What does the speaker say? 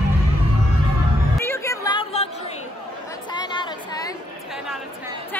Do you give Loud Luxury? A 10 out of 10. 10 out of 10.